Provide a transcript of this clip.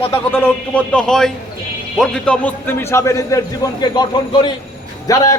পতাকা তলে ঐক্যবদ্ধ হই, প্রকৃত মুসলিম হিসাবে নিজের জীবনকে গঠন করি। যারা।